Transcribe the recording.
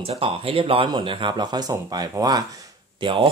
จะต่อให้เรียบร้อยหมดนะครับเราค่อยส่งไปเพราะว่าเดี๋ยว